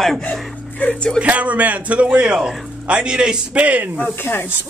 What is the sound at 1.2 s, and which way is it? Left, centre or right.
A man's voice, right.